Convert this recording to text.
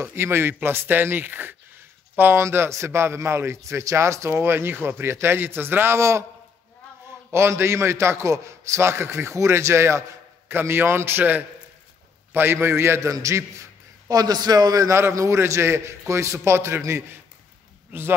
Imaju i plastenik, pa onda se bave malo i cvećarstvom, ovo je njihova prijateljica, zdravo! Onda imaju tako svakakvih uređaja, kamionče, pa imaju jedan džip, onda sve ove, naravno, uređaje koji su potrebni za